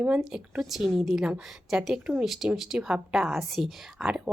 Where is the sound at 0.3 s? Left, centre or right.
Centre.